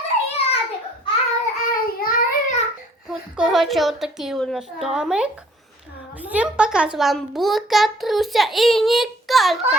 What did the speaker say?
От, коротше, отакий у нас домик. Всім пока, з вами Булка, Труся і Ніколька.